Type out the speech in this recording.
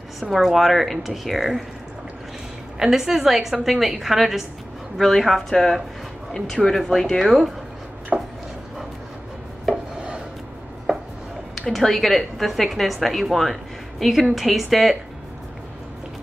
Some more water into here. And this is like something that you kind of just really have to intuitively do until you get it the thickness that you want. You can taste it.